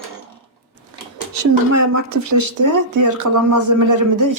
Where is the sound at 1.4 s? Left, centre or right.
Right.